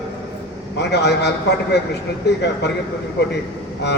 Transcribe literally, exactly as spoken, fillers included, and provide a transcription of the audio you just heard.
మనకి L forty five machine వస్తే ఇక పరిగెడుతుంది. ఇంకోటి.